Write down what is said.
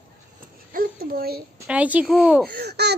আমি তো বই। আইছি গো।